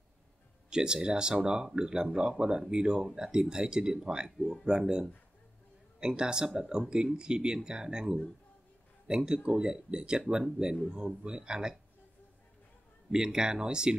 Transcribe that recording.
Chuyện xảy ra sau đó được làm rõ qua đoạn video đã tìm thấy trên điện thoại của Brandon. Anh ta sắp đặt ống kính khi Bianca đang ngủ, đánh thức cô dậy để chất vấn về nụ hôn với Alex. Bianca nói xin.